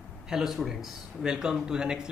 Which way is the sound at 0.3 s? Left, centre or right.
Centre.